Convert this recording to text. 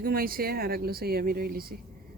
ঘুমাইছে আর আগলো সেই আমি রইলিছি।